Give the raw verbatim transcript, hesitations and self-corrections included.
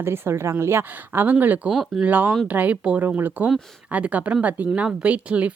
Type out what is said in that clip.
சொல்கிறாங்க இல்லையா, அவங்களுக்கும், லாங் டிரைவ் போகிறவங்களுக்கும், அதுக்கப்புறம் பார்த்திங்கன்னா வெயிட் லிஃப்ட்.